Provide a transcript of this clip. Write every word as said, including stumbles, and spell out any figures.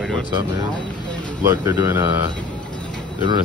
What's up, man? Look, they're doing a they're doing a